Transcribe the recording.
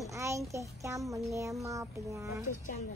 ឯងចេះចាំមនាមកពីណា? ចេះចាំ។